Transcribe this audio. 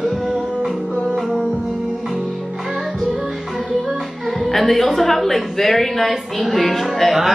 And they also have like very nice English.